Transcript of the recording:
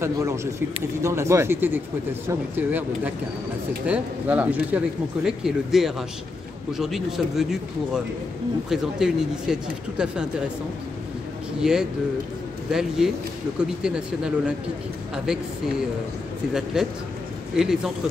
Volant, je suis le président de la société d'exploitation du TER de Dakar, la SETER, Voilà. Et je suis avec mon collègue qui est le DRH. Aujourd'hui, nous sommes venus pour vous présenter une initiative tout à fait intéressante qui est d'allier le Comité national olympique avec ses athlètes et les entreprises.